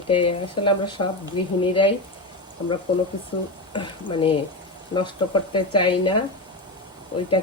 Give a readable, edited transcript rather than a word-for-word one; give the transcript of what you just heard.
আসলে আমরা সব গৃহিণীরাই আমরা কোনো কিছু মানে নষ্ট করতে চাই না, ওইটা।